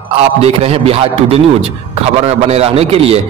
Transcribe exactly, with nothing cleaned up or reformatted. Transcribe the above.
आप देख रहे हैं बिहार टुडे न्यूज। खबर में बने रहने के लिए।